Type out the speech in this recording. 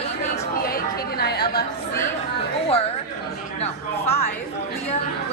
8 HPA, KD9LFZ, 4, no, 5, Leah.